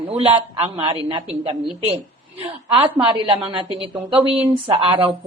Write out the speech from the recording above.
Panulat ang maaari nating gamitin. At maaari lamang natin itong gawin sa araw po.